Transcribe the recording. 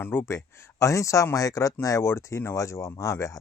રૂપે અહિંસા મહેક રત્ન એવોર્ડથી નવાજવામાં આવ્યા હતા.